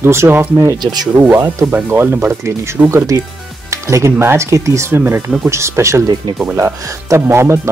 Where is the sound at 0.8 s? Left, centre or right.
Right.